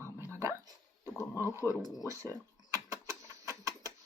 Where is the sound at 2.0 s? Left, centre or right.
Right.